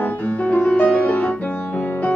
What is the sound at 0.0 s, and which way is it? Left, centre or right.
Music, left.